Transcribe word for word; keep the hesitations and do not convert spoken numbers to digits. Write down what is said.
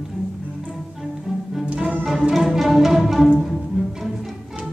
(no speech)